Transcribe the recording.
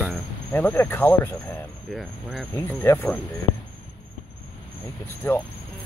Man, look at the colors of him. Yeah, what happened? He's different, dude. He could still.